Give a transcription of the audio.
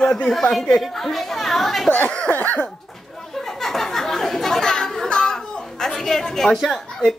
Pati pancake. Sige na. Ah, sige, sige. O siya, eh,